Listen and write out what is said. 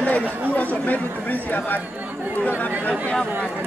Who also made it to reach here, but we don't have enough.